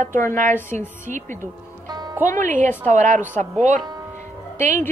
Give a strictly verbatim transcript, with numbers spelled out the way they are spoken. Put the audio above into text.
A tornar-se insípido? Como lhe restaurar o sabor? Tende.